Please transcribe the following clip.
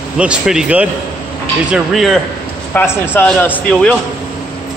Looks pretty good. Here's your rear passenger side steel wheel.